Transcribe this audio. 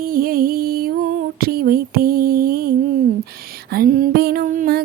ஊற்றி வைத்தேன். அன்பெனும்.